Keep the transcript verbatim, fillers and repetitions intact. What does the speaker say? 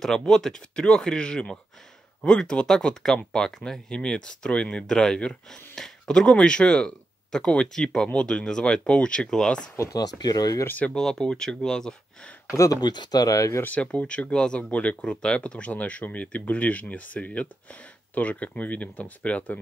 Работать в трех режимах. Выглядит вот так вот компактно, имеет встроенный драйвер. По-другому еще такого типа модуль называют паучий глаз. Вот у нас первая версия была паучьих глазов. Вот это будет вторая версия паучьих глазов, более крутая, потому что она еще умеет и ближний свет. Тоже, как мы видим, там спрятан.